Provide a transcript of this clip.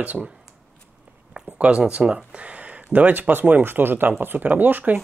Указана цена. Давайте посмотрим, что же там под суперобложкой.